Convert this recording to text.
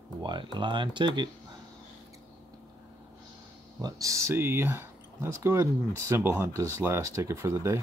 White line ticket. Let's see. Let's go ahead and symbol hunt this last ticket for the day.